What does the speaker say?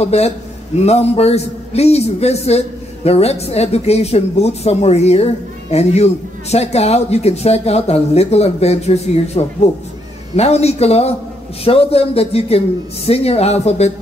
Alphabet, numbers, please visit the Rex Education booth somewhere here, and you can check out a little adventure series of books. Now, Niccolo, show them that you can sing your alphabet.